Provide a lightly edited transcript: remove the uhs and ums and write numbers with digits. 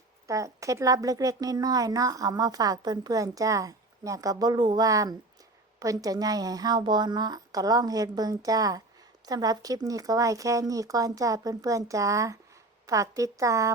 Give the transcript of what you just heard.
ก็เคล็ดลับเล็กๆน้อยๆเนาะเอามาฝากเพื่อนๆจ้าเนี่ยก็บ่รู้ว่า เพิ่นจะใหญ่ให้เฮาบ่เนาะก็ลองเฮ็ดเบิ่งจ้าสำหรับคลิปนี้ก็ไว้แค่นี้ก่อนจ้าเพื่อนๆจ้า ฝากติดตาม